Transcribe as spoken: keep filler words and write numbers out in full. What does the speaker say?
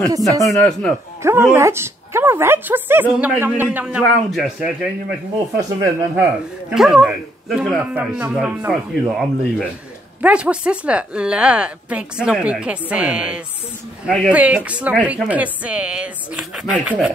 Kisses. No, no, it's not. Come on, Reg. Come on, Reg. What's this? Nom, Little Meg nearly nom, nom, nom, nom. drowned yesterday, okay, and you're making more fuss of him than her. Come, here, Come on. Meg. Look at her face. She's like, fuck you lot, I'm leaving. Reg, what's this? Look, look. Big sloppy here, Meg. Come here, kisses. Now go, Big come, sloppy Meg, come here. kisses. Meg, come here.